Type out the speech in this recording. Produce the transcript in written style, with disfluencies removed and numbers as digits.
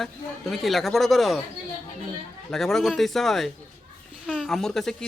তুমি কি লেখাপড়া করো? লেখাপড়া করতে ইচ্ছা হয়? আম্মুর কাছে কি?